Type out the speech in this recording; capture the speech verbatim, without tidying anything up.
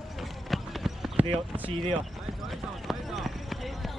六七六。